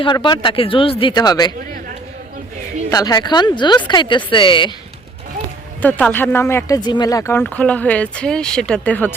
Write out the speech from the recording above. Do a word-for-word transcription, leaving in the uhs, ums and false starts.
হওয়ার পর তাকে জুস দিতে হবে। তালহা এখন জুস খাইতেছে। তো তালহার নামে একটা জিমেল অ্যাকাউন্ট খোলা হয়েছে, সেটাতে হচ্ছে।